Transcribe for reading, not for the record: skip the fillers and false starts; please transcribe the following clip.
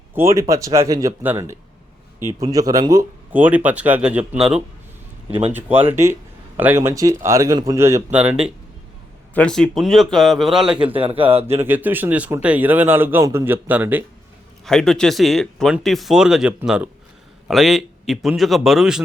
కోడి పచ్చకాకి అని చెప్తున్నారండి. ఈ పుంజు యొక్క రంగు కోడి పచ్చకాకిగా చెప్తున్నారు. ఇది మంచి క్వాలిటీ, అలాగే మంచి ఆరోగ్యమైన పుంజుగా చెప్తున్నారండి. ఫ్రెండ్స్, ఈ పుంజు యొక్క వివరాల్లోకి వెళ్తే కనుక దీనికి ఎత్తు విషయం తీసుకుంటే 24గా ఉంటుంది చెప్తున్నారండి. హైట్ వచ్చేసి 24గా చెప్తున్నారు. అలాగే ఈ పుంజు యొక్క బరువు విషయం.